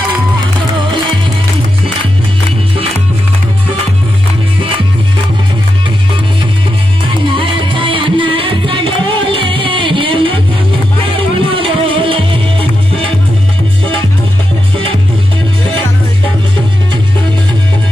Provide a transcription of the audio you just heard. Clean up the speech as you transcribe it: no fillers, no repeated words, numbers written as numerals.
(no speech)